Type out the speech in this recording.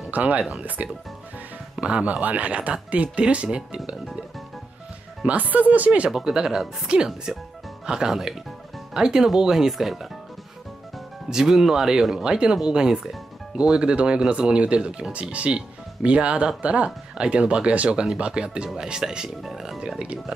考えたんですけど。まあまあ、罠型って言ってるしねっていう感じで。抹殺の指名者僕だから好きなんですよ。墓穴より。相手の妨害に使えるから。自分のあれよりも相手の妨害に使える。強欲で貪欲な壺に打てると気持ちいいし、ミラーだったら相手の爆夜召喚に爆やって除外したいし、みたいな感じができるか